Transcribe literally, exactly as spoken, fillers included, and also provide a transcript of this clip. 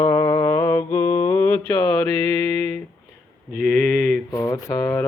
অগোচরে যে কথা।